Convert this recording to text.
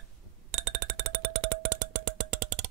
(no speech)